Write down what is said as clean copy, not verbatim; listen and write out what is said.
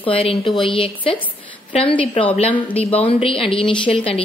Square into yxx. From the problem, the boundary and initial condition.